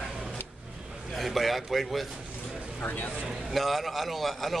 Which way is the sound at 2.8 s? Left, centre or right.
Left.